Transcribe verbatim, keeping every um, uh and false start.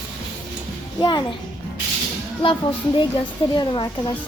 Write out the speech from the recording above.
Yani laf olsun diye gösteriyorum arkadaşlar.